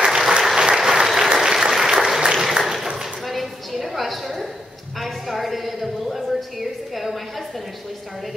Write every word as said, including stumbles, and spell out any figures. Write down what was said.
My name's Gina Rusher. I started a little over two years ago. My husband actually started.